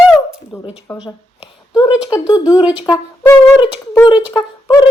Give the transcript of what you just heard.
Дурочка вже. Дурочка, дурочка, бурочка, бурочка, бурочка.